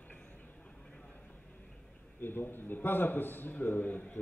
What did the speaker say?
Et donc il n'est pas impossible que